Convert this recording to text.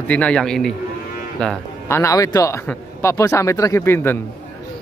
Betina yang ini. Lah, anak wedok. Pak Bos, sak meter ki pinten?